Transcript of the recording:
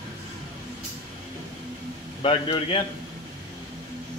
Back and do it again.